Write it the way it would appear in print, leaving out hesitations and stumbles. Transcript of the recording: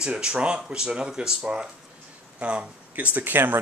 To the trunk, which is another good spot. Gets the camera.